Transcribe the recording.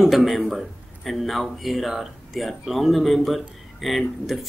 The member, and now here are they are along the member, and the